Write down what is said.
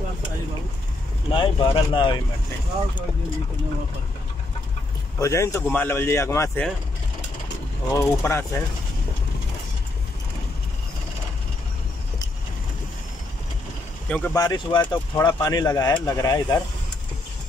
नहीं भरल ना होई मट्टी। हो जाए तो घुमा लेवल जाइए अगवा से और ऊपरा से, क्योंकि बारिश हुआ है तो थोड़ा पानी लगा है, लग रहा है इधर।